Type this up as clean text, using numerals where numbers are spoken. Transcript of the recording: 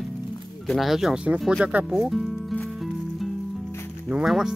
Aqui na região. Se não for de Acapu, não é uma